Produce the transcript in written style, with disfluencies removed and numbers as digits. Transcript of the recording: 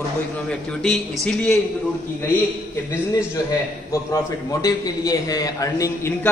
वो economic activity इसीलिए include की गई कि बिजनेस जो है वो प्रॉफिट मोटिव के लिए है, अर्निंग इनकम।